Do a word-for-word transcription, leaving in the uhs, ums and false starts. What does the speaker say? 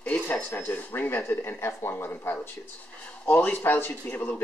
Apex vented, ring vented, and F one eleven pilot chutes. All these pilot chutes behave a little bit